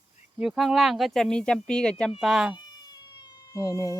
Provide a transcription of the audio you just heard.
อยู่ข้างล่างก็จะมีจำปีกับจำปา นี่นี่